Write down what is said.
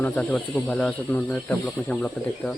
আশা করছি খুব ভালো আছো। নতুন একটা ব্লগ নিয়ে ব্লগটা দেখতে।